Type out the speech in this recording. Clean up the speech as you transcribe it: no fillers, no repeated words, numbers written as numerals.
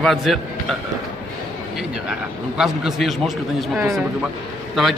A dizer, quase nunca se vê as mãos, porque eu tenho as mãos sempre a filmar. Estava aqui.